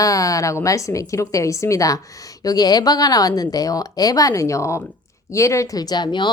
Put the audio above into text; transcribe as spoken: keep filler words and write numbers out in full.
라고 말씀에 기록되어 있습니다. 여기 에바가 나왔는데요. 에바는요, 예를 들자면